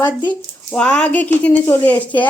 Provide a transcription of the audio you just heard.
দিই, ও আগে কিচেনে চলে এসছে।